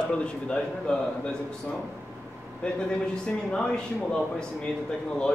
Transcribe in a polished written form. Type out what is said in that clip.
Produtividade, né, da execução. Pretendemos disseminar e estimular o conhecimento tecnológico.